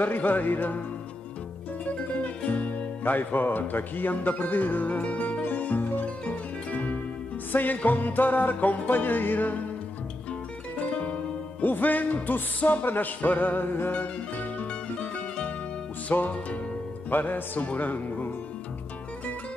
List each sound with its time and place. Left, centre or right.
0.0 s speech: left
1.9 s music: left
3.0 s speech: left
5.4 s music: left
7.5 s speech: left
10.8 s music: left
11.6 s speech: left
13.9 s music: left
16.2 s music: left
17.1 s speech: left